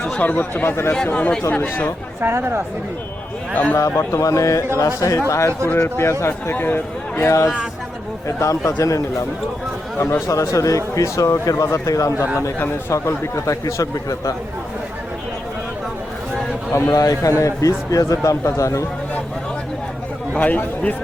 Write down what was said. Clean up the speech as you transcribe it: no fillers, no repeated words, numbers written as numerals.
সর্বোচ্চ বাজারে আছে 3900। আমরা বর্তমানে রাজশাহী তাহেরপুরের পেঁয়াজ হাট থেকে পেঁয়াজ এর দামটা জেনে নিলাম। আমরা সরাসরি কৃষকের বাজার থেকে দাম জানলাম। এখানে সকল বিক্রেতা কৃষক বিক্রেতা। আমরা এখানে বীজ পেঁয়াজের দামটা জানি। ভাই, বীজ।